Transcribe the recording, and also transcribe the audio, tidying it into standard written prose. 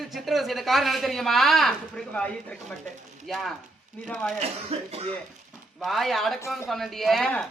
சித்திரவதை செய்த காரணம் என்ன தெரியுமா? இதுக்கு பிறகு வாயே திறக்க மாட்டேன். ஏன்? நீதான் வாயை அடக்கணும்னு சொல்லிட்டியே. வாயை அடக்கணும்னு சொன்னடியே.